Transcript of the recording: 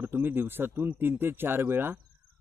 तुम्ही दिवसातून 3 ते 4 वेळा.